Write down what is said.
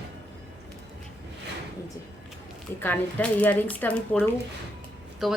এই যে এই কানেরটা, ইয়াররিংসটা আমি পরেও।